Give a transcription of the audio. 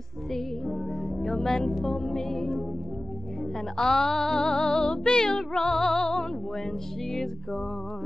See, you're meant for me, and I'll be around when she's gone.